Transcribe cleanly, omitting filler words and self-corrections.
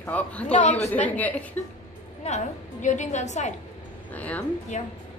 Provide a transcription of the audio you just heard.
I thought you were doing it. No, you're doing the other side. I am? Yeah.